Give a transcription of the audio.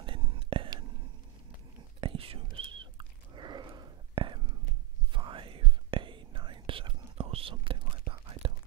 In an Asus M5A97 or something like that. I don't